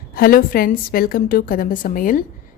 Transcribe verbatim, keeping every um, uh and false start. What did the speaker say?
Hello friends, welcome to Kadamba சமையல்.